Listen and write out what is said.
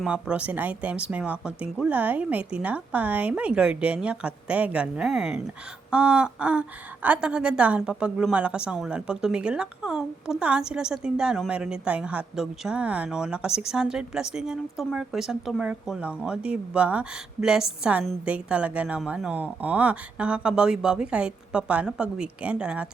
Mga frozen items, may mga konting gulay, may tinapay, may gardenia, kate, ganun. At ang kagandahan pa pag lumalakas ang ulan, pag tumigil na, puntahan sila sa tindahan. O, mayroon din tayong hotdog dyan. O, naka 600 plus din yan ng tumerko, isang tumerko lang. O, diba? Blessed Sunday talaga naman. O, nakakabawi-bawi kahit papano pag weekend ang ating